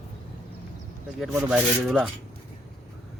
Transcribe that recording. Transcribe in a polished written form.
त्या गेटमधून बाहेर यायचं तुला.